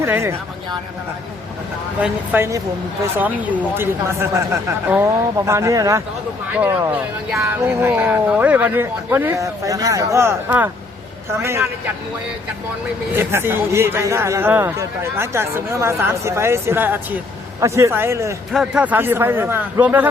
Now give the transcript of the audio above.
ที่ไหนเนี่ย ไฟต์นี้ผมไปซ้อมอยู่ที่เด็ดมาสบัด อ๋อประมาณนี้นะก็โอ้โหวันนี้ ไฟต์นี้ผมก็ อ่า ทำให้ จัดมวยจัดบอลไม่มี FC ดีใจได้แล้ว เออ หลังจากเสมอมา 30 ไฟต์เสียดายอาชีพ อาชีพ ไฟต์เลย ถ้า30ไฟต์เนี่ยรวมแล้ว